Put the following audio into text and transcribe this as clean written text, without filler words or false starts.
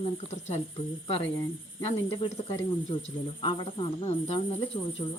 നിനക്ക് ഇത്ര ചലിപ്പ് പറയാൻ? ഞാൻ നിന്റെ വീട്ടിലത്തെ കാര്യങ്ങളൊന്നും ചോദിച്ചില്ലല്ലോ. അവിടെ നടന്നത് എന്താണെന്നല്ലേ ചോദിച്ചുള്ളൂ.